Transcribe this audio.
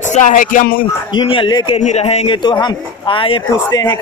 उत्साह है कि हम यूनियन लेकर ही रहेंगे। तो हम आए पूछते हैं।